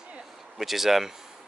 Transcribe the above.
Which is